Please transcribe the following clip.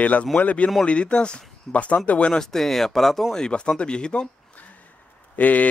Las muele bien moliditas. Bastante bueno este aparato y bastante viejito.